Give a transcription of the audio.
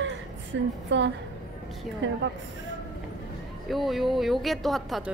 진짜 귀여워. 대박. 요게 또 핫하죠.